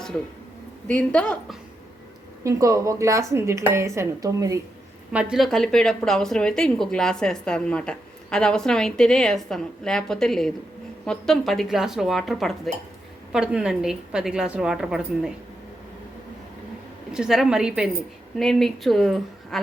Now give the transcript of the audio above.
దీంతో ఇంకో ఒక గ్లాసు దీంట్లో వేసాను, 9. మధ్యలో కలిపేటప్పుడు అవసరమైతే ఇంకో గ్లాస్ వేస్తాను అనమాట. అది అవసరమైతేనే వేస్తాను, లేకపోతే లేదు. మొత్తం 10 గ్లాసులు వాటర్ పడుతుందండి. 10 గ్లాసులు వాటర్ పడుతుంది. చూసారా, మరిగిపోయింది. నేను మీకు.